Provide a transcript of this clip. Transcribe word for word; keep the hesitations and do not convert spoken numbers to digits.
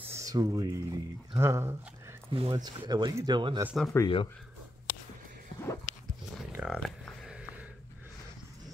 Sweetie, huh? You want? What are you doing? That's not for you. Oh my God.